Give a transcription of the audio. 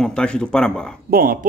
Montagem do para-barro. Bom, a